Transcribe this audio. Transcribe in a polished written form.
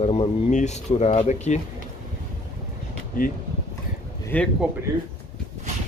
Dar uma misturada aqui e recobrir.